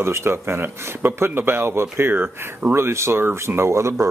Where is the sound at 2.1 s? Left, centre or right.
Right.